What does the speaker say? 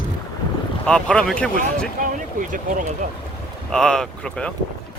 아, 바람 왜 이렇게 불지? 가운 입고 이제 걸어가자. 아, 그럴까요?